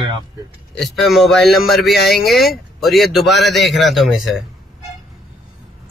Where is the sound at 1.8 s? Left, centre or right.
Left.